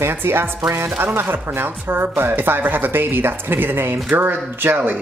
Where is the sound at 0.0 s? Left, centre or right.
Right.